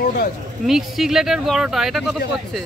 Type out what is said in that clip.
Mix চিকলেটের বড়টা, এটা কত পড়ছে?